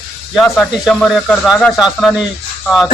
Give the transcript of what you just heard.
यासाठी 100 एकर जागा शासनाने.